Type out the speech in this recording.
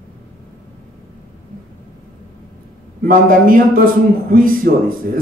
Mandamiento es un juicio, dice.